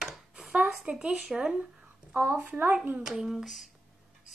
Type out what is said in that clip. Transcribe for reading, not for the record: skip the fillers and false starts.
First edition of Lightning Wings.